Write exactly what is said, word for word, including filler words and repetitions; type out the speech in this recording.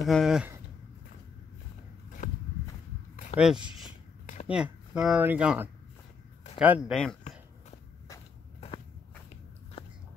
Uh, which, yeah, they're already gone. God damn it.